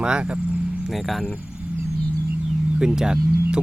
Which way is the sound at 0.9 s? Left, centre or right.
Centre.